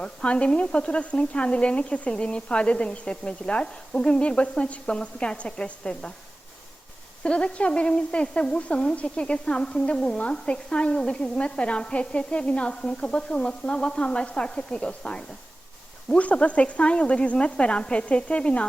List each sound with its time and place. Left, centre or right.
0.0 s speech: left
7.2 s speech: left